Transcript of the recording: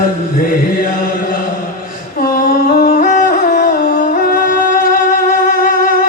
সাল্লি আলা।